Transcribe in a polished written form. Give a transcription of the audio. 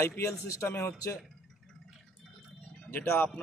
IPL সিস্টেমে হচ্ছে, যেটা আপনার।